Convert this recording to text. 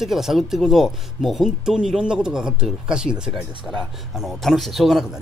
いけば探っていくほど、もう本当にいろんなことが分かってくる不可思議な世界ですから、楽しくてしょうがなくなり。